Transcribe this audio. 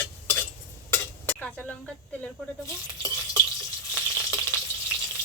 কাঁচা লঙ্কা তেলের পরে দেবো।